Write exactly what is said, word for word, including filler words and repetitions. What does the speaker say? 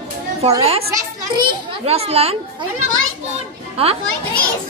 Forest? Tree. Grassland? Huh? Trees.